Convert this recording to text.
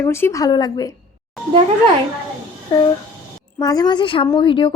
করছি ভালো লাগবে। দেখা যায়। মাঝে মাঝে সাম্য ভিডিও।